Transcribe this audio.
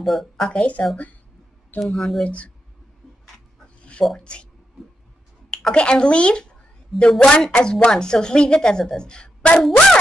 Okay, so 240. Okay, and leave the 1 as 1, so leave it as it is. But what?